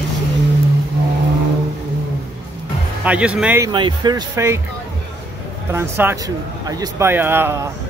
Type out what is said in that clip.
I just made my first fake transaction. I just buy a